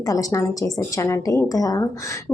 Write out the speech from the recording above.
తలస్నానం చేసి వచ్చానంటే ఇంకా.